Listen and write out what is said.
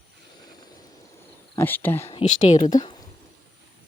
ಇಷ್ಟೇ ಇರೋದು.